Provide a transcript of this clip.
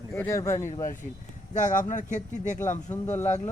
এটার উপর নির্ভরশীল। যাক, আপনার ক্ষেতটি দেখলাম, সুন্দর লাগলো।